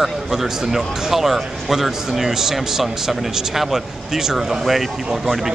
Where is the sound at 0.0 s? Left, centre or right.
Centre.